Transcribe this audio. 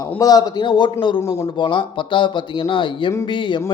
ஒன்பதாவது பார்த்தீங்கன்னா ஓட்டுநர் உரிமம் கொண்டு போகலாம். பத்தாவது பார்த்தீங்கன்னா எம்பி,